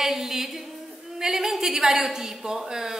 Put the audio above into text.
Elementi di vario tipo.